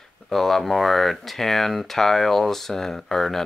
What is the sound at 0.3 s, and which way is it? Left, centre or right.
Speech, centre.